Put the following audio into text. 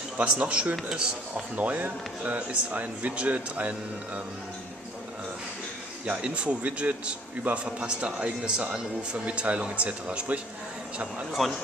Was noch schön ist, auch neu, ist ein Widget, ein Info-Widget über verpasste Ereignisse, Anrufe, Mitteilungen etc. Sprich, ich habe einen Anruf.